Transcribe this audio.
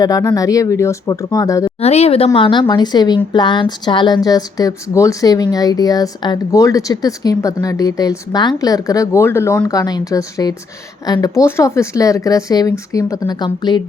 ரிலேட்டடான நிறைய வீடியோஸ் போட்டிருக்கோம். அதாவது நிறைய விதமான money saving plans, challenges, tips, gold saving ideas and gold chit scheme பற்றின டீட்டெயில்ஸ், பேங்க்கில் இருக்கிற gold லோனுக்கான interest rates and post ஆஃபீஸில் இருக்கிற சேவிங் ஸ்கீம் பற்றின கம்ப்ளீட்.